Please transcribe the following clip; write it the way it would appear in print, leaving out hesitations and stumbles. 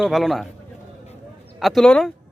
ভালো না। আর তুলো না।